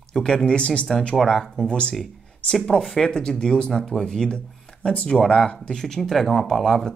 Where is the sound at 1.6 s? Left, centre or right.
Left.